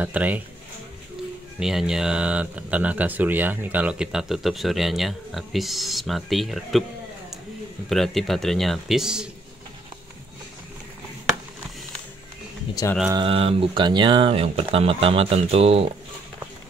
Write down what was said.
Baterai. Ini hanya tenaga surya. Ini kalau kita tutup suryanya habis, mati, redup, berarti baterainya habis. Ini cara bukanya, yang pertama-tama tentu.